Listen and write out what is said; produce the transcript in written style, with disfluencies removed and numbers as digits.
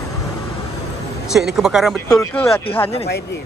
Cik, ni kebakaran betul ke latihan je ni?